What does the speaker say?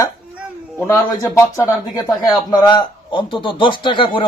ওনার ওই যে বাচ্চাটার দিকে তাকায় আপনারা অন্তত 10 টাকা করে।